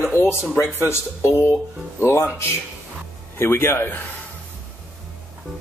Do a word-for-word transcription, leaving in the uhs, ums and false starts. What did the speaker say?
An awesome breakfast or lunch. Here we go.